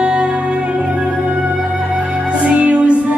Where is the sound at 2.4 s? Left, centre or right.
Right.